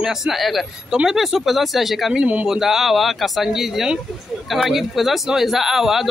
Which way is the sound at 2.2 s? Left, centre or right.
Right.